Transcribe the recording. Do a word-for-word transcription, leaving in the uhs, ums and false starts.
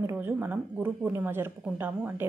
రోజు మనం గురు పూర్ణిమ జరుపుకుంటాము. అంటే.